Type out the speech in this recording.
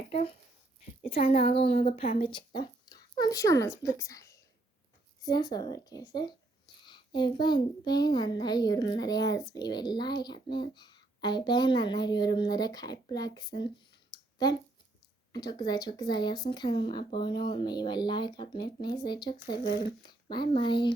Bir tane daha aldı, ona da pembe çıktı. Ama bir şey olmaz, bu da güzel. Size nasıl arkadaşlar? Ben beğenenler yorumlara yazmayı ve like atmayı, ay, beğenenler yorumlara kalp bıraksın. Ve çok güzel çok güzel yazsın. Kanalıma abone olmayı ve like atmayı unutmayın. Sizleri çok seviyorum. Bye bye.